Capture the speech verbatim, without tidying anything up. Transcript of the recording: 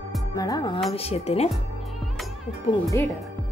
നമ്മൾ ആവശ്യത്തിന് ഉപ്പും കൂടി ഇടണം.